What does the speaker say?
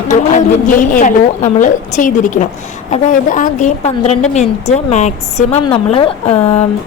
നമ്മളൊരു ഗെയിം നമ്മൾ ചെയ്തിരിക്കണം. അതായത് ആ game 12 minute maximum നമ്മൾ.